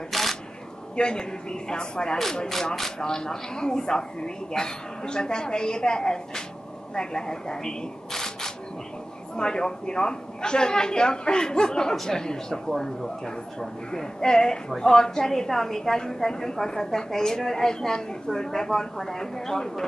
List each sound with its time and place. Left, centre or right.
0.1 s single-lens reflex camera: centre
0.9 s a woman's voice: left